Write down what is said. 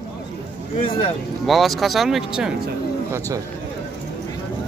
O'zlari. Balasi qacharmi, kichikmi? Qachar.